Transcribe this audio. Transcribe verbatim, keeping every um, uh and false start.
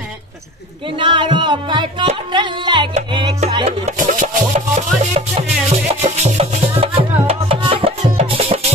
किनारों का काटन लगे कहीं। किनारों काटन लगे।